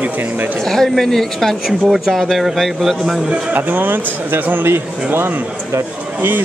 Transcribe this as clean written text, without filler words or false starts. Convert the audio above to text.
You can imagine. How many expansion boards are there available at the moment? At the moment, there's only one that is.